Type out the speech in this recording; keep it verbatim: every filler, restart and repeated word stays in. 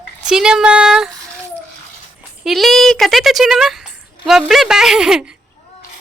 ಚಿನ್ನಮ್ಮ, ಇಲ್ಲಿ ಕತೈತ ಚಿನ್ನಮ್ಮ ಒಬ್ಳೆ ಬಾಯ್.